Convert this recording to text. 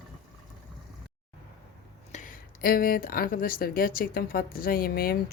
Evet arkadaşlar, gerçekten patlıcan yemeğim.